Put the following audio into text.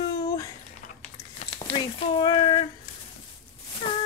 2, 3, 4,